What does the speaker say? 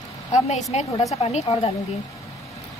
अब मैं इसमें थोड़ा सा पानी और डालूंगी।